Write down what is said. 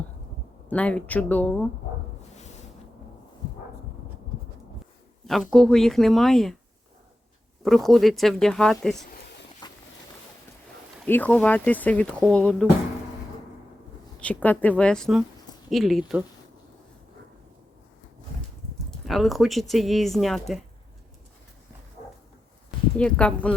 Навіть чудово. А в кого їх немає, приходиться вдягатись і ховатися від холоду, чекати весну і літо. Але хочеться її зняти. Яка б вона